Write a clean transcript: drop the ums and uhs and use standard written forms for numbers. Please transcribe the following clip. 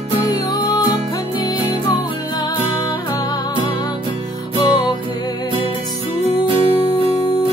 Tuyo kanimo lang, O Jesus.